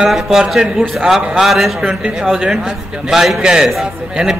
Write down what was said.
Purchase goods of Rs 20,000 by cash, यानी।